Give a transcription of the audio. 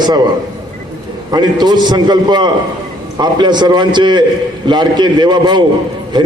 असावा आणि तोच संकल्प आपल्या सर्वांचे लाडके देवाभाऊ.